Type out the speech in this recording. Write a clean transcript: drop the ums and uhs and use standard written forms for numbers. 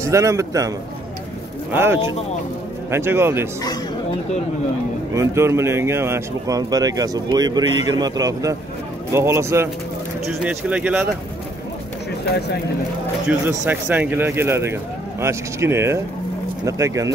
Sizdan ham bittami? Ha, qanchaga oldingiz? 14 millionga. 14 millionga mana shu buqamiz barakasi. Bo'yi 1.20 atrofida. Xudo xolasa 300 necha kilo keladi? 380 kilo. 380 kilo keladi ekan. Mana shu kichkina, naqa ekan.